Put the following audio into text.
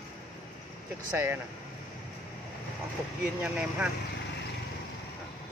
Chiếc xe nè, phục viên nha anh em ha.